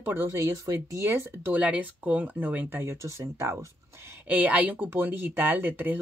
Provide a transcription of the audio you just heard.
Por dos de ellos fue $10 con 98 centavos. Hay un cupón digital de 3